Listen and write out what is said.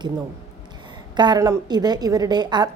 കാരണം ഇത് ഇവരുടെ.